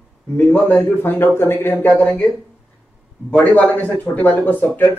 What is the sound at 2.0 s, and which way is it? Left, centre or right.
Speech, left.